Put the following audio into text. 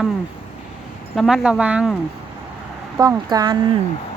ระมัดระวัง ป้องกัน